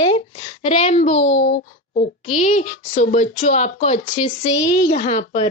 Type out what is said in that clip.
Rainbow. Okay, सो बच्चों, आपको अच्छे से यहाँ पर।